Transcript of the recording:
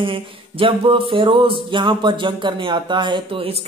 हैं। जब फेरोज यहाँ पर जंग करने आता है तो इस।